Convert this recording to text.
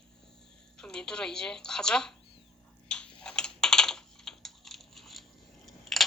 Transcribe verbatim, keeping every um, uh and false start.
그럼 얘들아, 이제 가자.